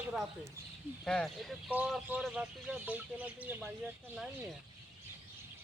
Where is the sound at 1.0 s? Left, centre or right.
Centre.